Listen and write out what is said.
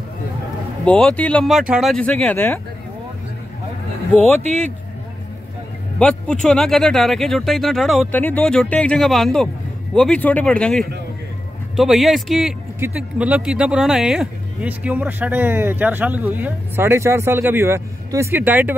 बहुत ही लंबा ठाड़ा जिसे कहते हैं, बहुत ही, बस पूछो ना, कहते ठाड़ा के झोटा इतना ठाड़ा होता नहीं, दो झोटे एक जगह बांध दो वो भी छोटे पड़ जाएंगे। तो भैया इसकी कितने, मतलब कितना पुराना है ये? इसकी उम्र 4.5 साल की हुई है। 4.5 साल का भी हुआ है। तो इसकी डाइट।